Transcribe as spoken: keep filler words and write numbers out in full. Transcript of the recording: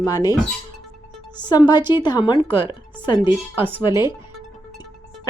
Mane, Sambhaji Dhamankar, Sandeep Aswale.